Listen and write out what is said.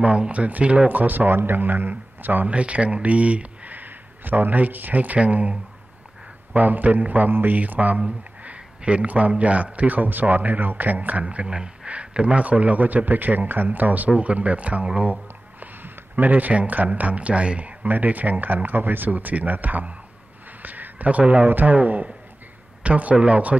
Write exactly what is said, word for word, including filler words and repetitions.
มองที่โลกเขาสอนอย่างนั้นสอนให้แข่งดี สอนให้ให้แข่ง ความเป็นความมีความ เห็นความอยากที่เขาสอนให้เราแข่งขันกันนั้นแต่มากคนเราก็จะไปแข่งขันต่อสู้กันแบบทางโลก ไม่ได้แข่งขันทางใจไม่ได้แข่งขันเข้าไปสู่ศีลธรรม ถ้าคนเราเท่า ถ้าคนเราเข้า